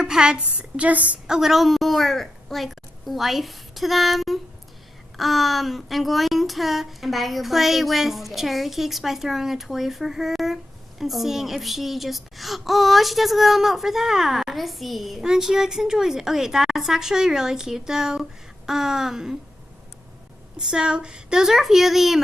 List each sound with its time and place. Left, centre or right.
0.0 s a woman's voice: centre
1.3 s a woman's voice: centre
20.5 s speech: centre